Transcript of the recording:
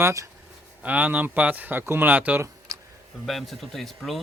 A nam padł akumulator. W BMC tutaj jest plus.